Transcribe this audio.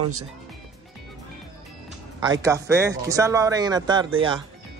11. Hay café, quizás lo abren en la tarde ya.